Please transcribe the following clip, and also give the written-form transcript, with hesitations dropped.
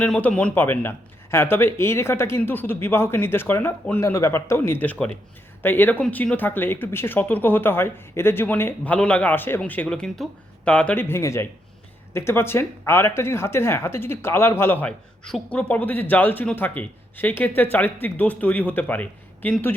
মতো মন পাবেন না। হ্যাঁ, তবে এই রেখাটা কিন্তু শুধু বিবাহকে নির্দেশ করে না, অন্যান্য ব্যাপারটাও নির্দেশ করে। তাই এরকম চিহ্ন থাকলে একটু বিশেষ সতর্ক হতে হয়। এদের জীবনে ভালো লাগা আসে এবং সেগুলো কিন্তু তাড়াতাড়ি ভেঙে যায়। দেখতে পাচ্ছেন। আর একটা জিনিস, হাতের, হ্যাঁ, হাতে যদি কালার ভালো হয়, শুক্র পর্বতে যে জাল চিহ্ন থাকে সেই ক্ষেত্রে চারিত্রিক দোষ তৈরি হতে পারে, কিন্তু।